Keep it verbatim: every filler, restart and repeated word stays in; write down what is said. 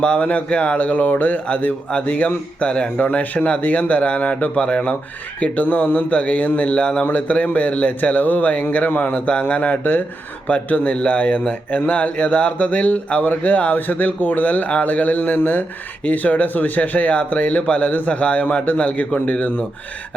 സംഭാവനയൊക്കെ ആളുകളോട് അധി അധികം തരാൻ, ഡൊണേഷൻ അധികം തരാനായിട്ട് പറയണം. കിട്ടുന്ന ഒന്നും തികയുന്നില്ല, നമ്മൾ ഇത്രയും പേരില്ലേ, ചിലവ് ഭയങ്കരമാണ്, താങ്ങാനായിട്ട് പറ്റുന്നില്ല എന്ന്. എന്നാൽ യഥാർത്ഥത്തിൽ അവർക്ക് ആവശ്യത്തിൽ കൂടുതൽ ആളുകളിൽ നിന്ന് ഈശോയുടെ സുവിശേഷ യാത്രയിൽ പലരും സഹായമായിട്ട് നൽകിക്കൊണ്ടിരുന്നു.